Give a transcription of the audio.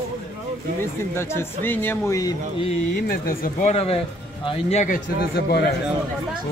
I mislim da će svi njemu i ime da zaborave, a i njega će da zaborave.